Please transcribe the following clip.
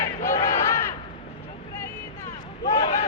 Україна!